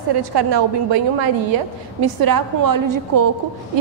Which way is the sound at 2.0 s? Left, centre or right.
Right.